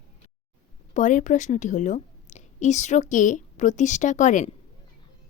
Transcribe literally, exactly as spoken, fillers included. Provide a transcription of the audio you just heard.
পরের প্রশ্নটি হল, ইসরো কে প্রতিষ্ঠা করেন?